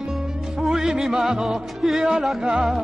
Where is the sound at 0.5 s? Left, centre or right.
Centre.